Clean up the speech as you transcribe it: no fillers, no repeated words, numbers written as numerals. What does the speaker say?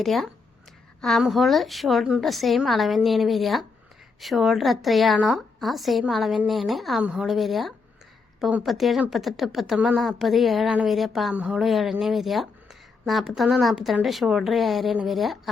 വരിക. ആം hall ഷോൾഡറിന്റെ same അളവ് തന്നെയാണ് വരിക. ഷോൾഡർ എത്രയാണോ ആ സെയിം അളവ് തന്നെയാണ് ആം ഹോള് വരിക. ഇപ്പോൾ 37, 38, 39, 40 7 വരിക. അപ്പോൾ ആം ഹോള് 7 തന്നെ വരിക. 41, 42 ഷോൾഡർ 7.5 വരിക.